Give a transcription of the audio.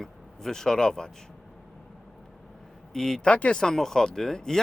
wyszorować. I takie samochody,